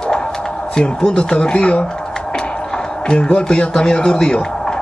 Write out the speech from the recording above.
Si en punto está perdido y en golpe ya está medio aturdido.